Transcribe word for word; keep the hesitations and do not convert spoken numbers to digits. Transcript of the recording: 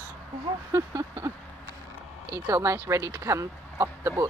He's almost ready to come off the bush.